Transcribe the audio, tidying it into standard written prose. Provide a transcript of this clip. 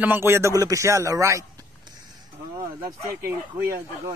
Naman Kuya Dagul Official, alright. Oo, lobster kay Kuya Dagol.